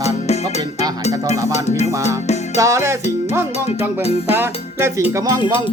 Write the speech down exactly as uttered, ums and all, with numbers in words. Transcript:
านเขาเป็นอาหารกันทรมานหิวมา ตาและสิ่งมองมองจ้องเบิ่งตาและสิ่งก็มองมอง